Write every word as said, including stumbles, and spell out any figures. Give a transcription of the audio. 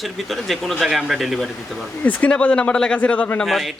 ভিতরে যে কোনো জায়গায় আমরা ডেলিভারি দিতে পারবো। স্ক্রিনে পাশে নাম্বারটা লেখা আছে, এটা তো আপনার নাম্বার। হ্যাঁ।